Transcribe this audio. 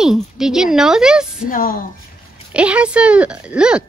Did you know this? No. It has a look.